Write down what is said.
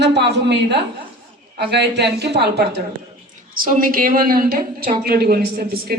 పాప మీద అఘాయిత్యానికి పాల్పడతాడు. సో మీకు ఏమన్నా అంటే చాక్లెట్ కొనిస్తే, బిస్కెట్.